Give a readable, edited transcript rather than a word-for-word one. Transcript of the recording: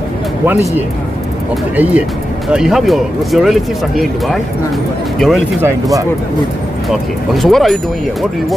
1 year. Okay, a year. You have your relatives are here in Dubai? Your relatives are in Dubai? Good, good. Okay. Okay. So what are you doing here? What do you